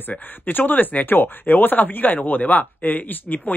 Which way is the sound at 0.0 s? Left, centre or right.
Left.